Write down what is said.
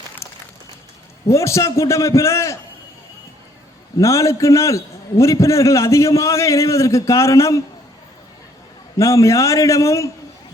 ஓட்சா கூட்டமைப்பில் நாளுக்கு நாள் உறுப்பினர்கள் அதிகமாக இணைவதற்கு காரணம், நாம் யாரிடமும்